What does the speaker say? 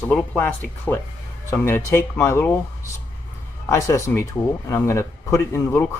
A little plastic clip. So I'm going to take my little iSesamo tool and I'm going to put it in the little